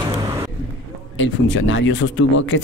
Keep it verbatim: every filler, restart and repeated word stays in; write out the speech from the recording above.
El funcionario sostuvo que